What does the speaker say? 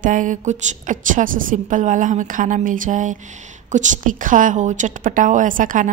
है कि कुछ अच्छा सा सिंपल वाला हमें खाना मिल जाए, कुछ तीखा हो, चटपटा हो, ऐसा खाना।